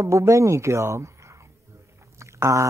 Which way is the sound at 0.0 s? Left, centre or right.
Right.